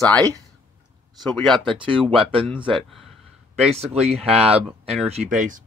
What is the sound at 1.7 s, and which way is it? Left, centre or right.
Speech, centre.